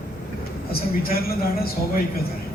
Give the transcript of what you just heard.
असं विचारलं जाणं स्वाभाविकच आहे.